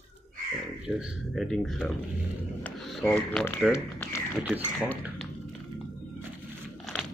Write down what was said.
So I'm just adding some salt water, which is hot.